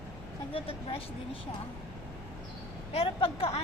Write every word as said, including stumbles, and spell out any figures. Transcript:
Nagtu-toothbrush din siya. Pero pagka